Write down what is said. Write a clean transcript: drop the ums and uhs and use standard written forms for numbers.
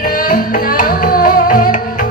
Laut.